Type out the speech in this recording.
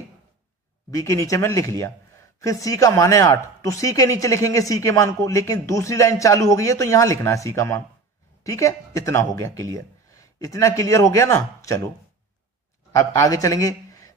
B के नीचे मैंने लिख लिया। फिर सी का मान है 8, तो सी के नीचे लिखेंगे सी के मान को, लेकिन दूसरी लाइन चालू हो गई है तो यहां लिखना है सी का मान। ठीक है, इतना हो गया क्लियर, इतना क्लियर हो गया ना। चलो अब आगे चलेंगे।